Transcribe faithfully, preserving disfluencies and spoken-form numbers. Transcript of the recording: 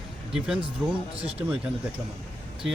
Defence drone সিস্টেমও এখানে দেখলাম আমরা। থ্রি।